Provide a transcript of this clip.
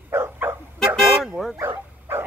Horn works.